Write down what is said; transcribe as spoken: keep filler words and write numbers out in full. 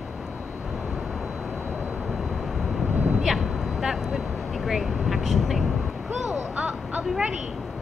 Yeah, that would be great, actually. Cool, I'll, I'll be ready.